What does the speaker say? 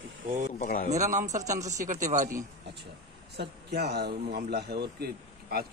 पकड़ा है। मेरा नाम सर चंद्रशेखर तिवारी। अच्छा सर, क्या मामला है और आज?